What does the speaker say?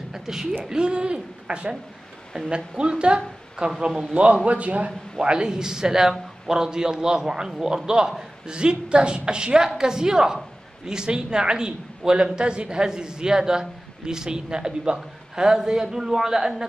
أنت شيعي. ليه ليه ليه؟ عشان أنك قلت كرم الله وجهه وعليه السلام ورضي الله عنه وأرضاه، زدت أشياء كثيرة لسيدنا علي ولم تزد هذه الزيادة لسيدنا أبي بكر. هذا يدل على أنك.